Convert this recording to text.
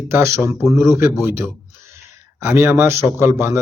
তা সম্পূর্ণরূপে বৈধ। আমি আমার সকল বান্দা।